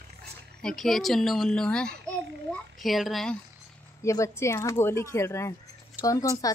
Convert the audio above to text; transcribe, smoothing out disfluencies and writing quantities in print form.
देखिए चुन्नू मुन्नू है, खेल रहे हैं। ये बच्चे यहाँ गोली खेल रहे हैं। कौन कौन सा।